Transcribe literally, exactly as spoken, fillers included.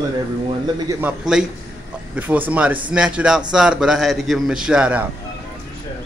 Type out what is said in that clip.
Everyone, let me get my plate before somebody snatch it outside, but I had to give him a shout out.